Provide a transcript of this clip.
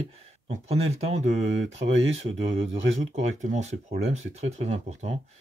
Donc prenez le temps de travailler, de résoudre correctement ces problèmes, c'est très très important.